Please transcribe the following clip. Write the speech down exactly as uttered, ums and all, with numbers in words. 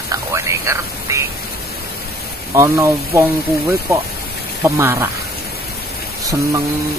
Tak wenehi ngerti. Ana wong kuwi kok pemarah. Seneng.